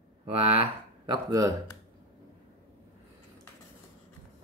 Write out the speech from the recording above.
Và góc G.